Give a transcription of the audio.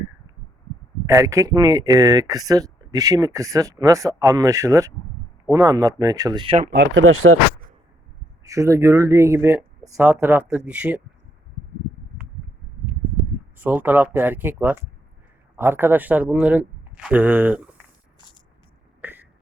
Erkek mi kısır, dişi mi kısır, nasıl anlaşılır? Onu anlatmaya çalışacağım. Arkadaşlar, şurada görüldüğü gibi sağ tarafta dişi, sol tarafta erkek var. Arkadaşlar, bunların